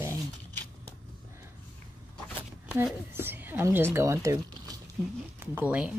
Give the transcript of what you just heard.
Let's see. I'm just going through